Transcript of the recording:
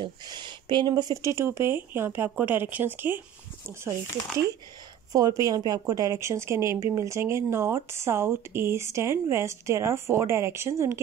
Page number 52 पे यहाँ पे आपको डायरेक्शंस के, सॉरी 54 पे यहाँ पे आपको डायरेक्शंस के नेम भी मिल जाएंगे। North, south, east and west, there are 4 directions. उनके।